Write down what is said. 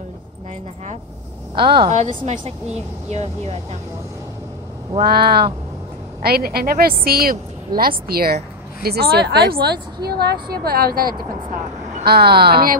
Was 9.5. Oh. This is my second year here at Dunmore. Wow. I never see you last year. This is your first. I was here last year, but I was at a different stop. Ah. I mean, I